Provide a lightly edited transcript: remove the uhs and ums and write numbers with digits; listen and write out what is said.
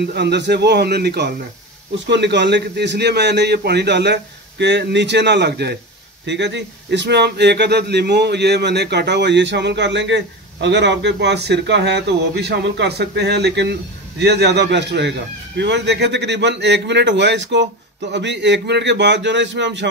अंदर से, वो हमने निकालना है। उसको निकालने के इसलिए मैंने ये पानी डाला है कि नीचे ना लग जाए। ठीक है जी। इसमें हम एक अदद लीमू ये मैंने काटा हुआ ये शामिल कर लेंगे। अगर आपके पास सिरका है तो वो भी शामिल कर सकते हैं, लेकिन ये ज़्यादा बेस्ट रहेगा। व्यूअर्स देखें तकरीबन 1 मिनट हुआ है इसको, तो अभी 1 मिनट के बाद जो है इसमें हम।